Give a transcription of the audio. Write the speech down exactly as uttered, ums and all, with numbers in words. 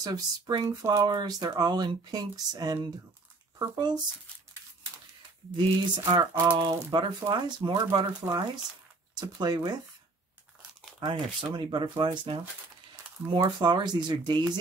Of spring flowers. They're all in pinks and purples. These are all butterflies, more butterflies to play with. I have so many butterflies now. More flowers. These are daisies.